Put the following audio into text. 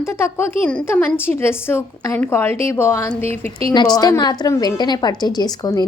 అంత తక్కువకి ఇంత మంచి dress and quality బాగుంది, ఫిట్టింగ్ నచ్చితే మాత్రం వెంటనే పర్చేజ్ చేసుకోండి.